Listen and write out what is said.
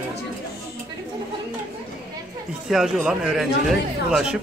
İhtiyacı olan öğrencilere ulaşıp.